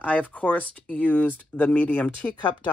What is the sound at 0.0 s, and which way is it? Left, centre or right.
Speech, left.